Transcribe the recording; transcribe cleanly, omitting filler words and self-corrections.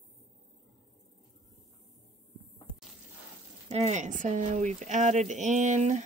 Alright, so we've added in